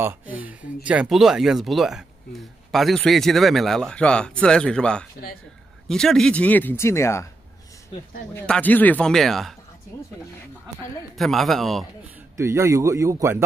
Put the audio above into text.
啊，这样不乱，院子不乱。把这个水也接在外面来了，是吧？自来水是吧？自来水。你这离井也挺近的呀。对，打井水方便啊。打井水太累。太麻烦哦。对，要有个管道。